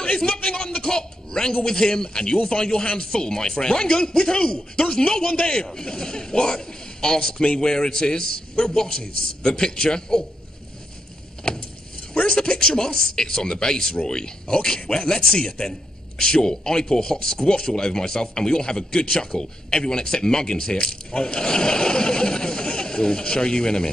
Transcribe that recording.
Is nothing on the cup. Wrangle with him and you'll find your hands full, my friend. Wrangle with who? There's no one there. What? Ask me where it is. Where what is? The picture. Oh. Where's the picture, Moss? It's on the base, Roy. Okay, well, let's see it then. Sure, I pour hot squash all over myself and we all have a good chuckle. Everyone except Muggins here. We'll show you in a minute.